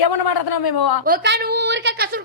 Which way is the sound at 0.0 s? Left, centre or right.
Left.